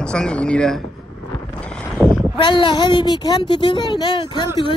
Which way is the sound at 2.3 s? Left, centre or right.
Centre.